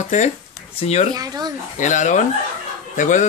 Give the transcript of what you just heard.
Usted, señor? El Aarón. El Aarón. ¿Te acuerdas?